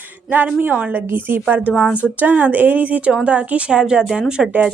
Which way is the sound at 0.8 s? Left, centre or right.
Right.